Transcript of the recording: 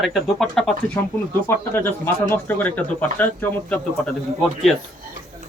একটা দোপাট্টা পাচ্ছে, সম্পূর্ণ দোপাট্টাটা জাস্ট মাথা নষ্ট করে একটা দোপাট্টা, চমৎকার দোপাট্টা দেখুন, গর্জিয়াস।